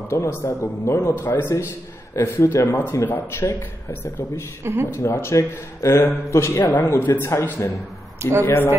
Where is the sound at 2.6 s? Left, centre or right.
Left.